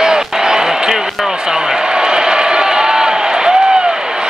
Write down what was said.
The cute girls down there.